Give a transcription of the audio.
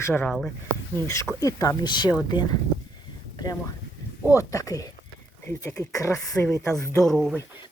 Жрали ніжку. І там іще один. Прямо от такий. Дивіться, який красивий та здоровий.